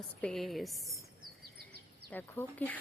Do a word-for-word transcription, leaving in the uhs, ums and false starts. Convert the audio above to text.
Space দেখো কি।